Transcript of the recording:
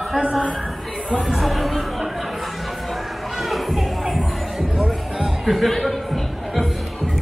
Asa,